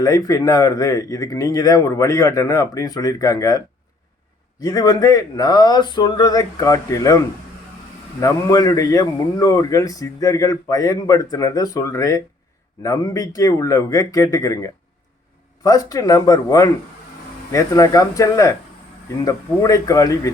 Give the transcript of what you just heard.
Life என்ன ஆகுறது, இதுக்கு நீங்கள் தான் ஒரு வழிகாட்டணும் அப்படின்னு சொல்லியிருக்காங்க. இது வந்து நான் சொல்கிறத காட்டிலும் நம்மளுடைய முன்னோர்கள் சித்தர்கள் பயன்படுத்தினதை சொல்கிறேன். நம்பிக்கை உள்ளவங்க கேட்டுக்கிறீங்க. ஃபஸ்ட்டு நம்பர் 1, நேற்று நான் காமிச்சேன்ல இந்த பூனைக்காளி.